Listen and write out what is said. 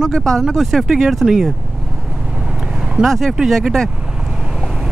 के पास ना कोई सेफ्टी गियर्स नहीं है, ना सेफ्टी जैकेट है।